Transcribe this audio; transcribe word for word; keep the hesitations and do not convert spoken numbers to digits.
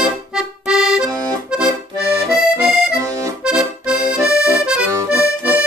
(no speech)